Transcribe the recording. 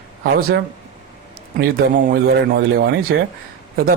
આવશે. એ તમામ ઉમેદવારોએ નોંધ લેવાની છે તથા.